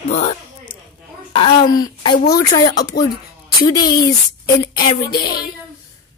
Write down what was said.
But I will try to upload 2 days in every day.